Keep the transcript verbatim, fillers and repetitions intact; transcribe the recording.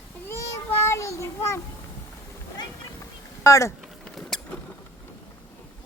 L for elephant.